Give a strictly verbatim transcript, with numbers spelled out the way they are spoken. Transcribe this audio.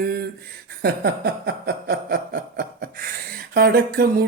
அடக்க.